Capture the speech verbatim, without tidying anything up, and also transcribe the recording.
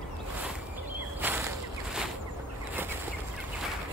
(no speech)